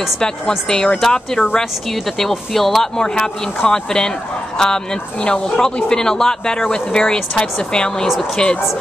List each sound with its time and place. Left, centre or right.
0.2 s speech: centre